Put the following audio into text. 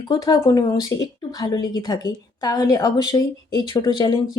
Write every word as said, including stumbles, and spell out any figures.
কোথাও কোনো অংশে একটু ভালো লেগে থাকে, তাহলে অবশ্যই এই ছোটো চ্যানেলটি।